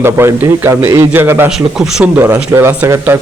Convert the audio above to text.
পয়েন্টে, কারণ এই জায়গাটা আসলে খুব সুন্দর। আসলে রাস্তাঘাটটা।